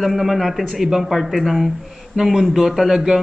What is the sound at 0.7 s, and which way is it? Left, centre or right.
Speech, centre.